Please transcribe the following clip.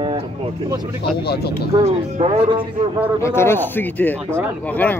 顔がちょっと新しすぎてわからん。